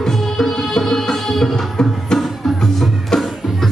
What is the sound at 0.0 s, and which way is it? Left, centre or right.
Music, centre.